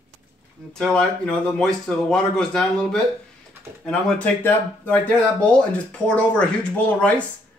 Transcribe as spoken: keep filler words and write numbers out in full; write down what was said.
Until I, you know, the moisture, the water goes down a little bit. And I'm gonna take that right there, that bowl, and just pour it over a huge bowl of rice.